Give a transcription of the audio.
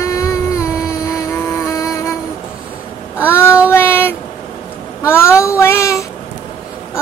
Owe, owe.